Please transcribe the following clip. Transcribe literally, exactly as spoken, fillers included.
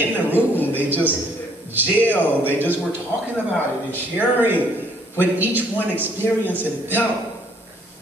In the room, they just gelled, they just were talking about it and sharing what each one experienced and felt.